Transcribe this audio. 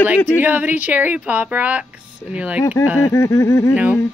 Like, do you have any cherry Pop Rocks? And you're like, no.